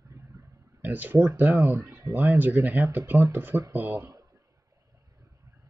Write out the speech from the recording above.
And it's fourth down. The Lions are going to have to punt the football.